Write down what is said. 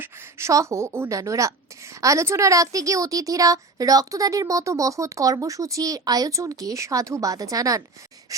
সহ অন্যান্যরা। আলোচনা রাখতে গিয়ে অতিথিরা রক্তদানের মতো মহৎ কর্মসূচির আয়োজনকে সাধুবাদ জানান।